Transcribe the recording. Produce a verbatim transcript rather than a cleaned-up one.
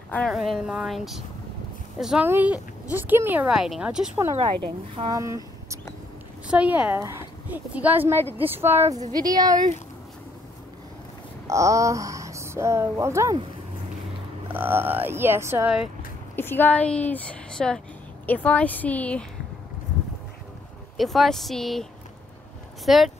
I don't really mind. As long as, just give me a rating. I just want a rating. Um, so yeah, if you guys made it this far of the video, uh, so well done. Uh, yeah, so if you guys, so if I see, if I see thirty,